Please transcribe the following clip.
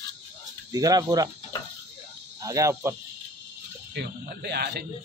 दिख रहा पूरा आ गया ऊपर।